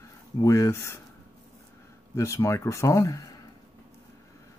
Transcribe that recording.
with this microphone.